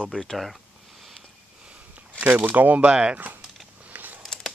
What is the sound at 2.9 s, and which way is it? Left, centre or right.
Speech, right.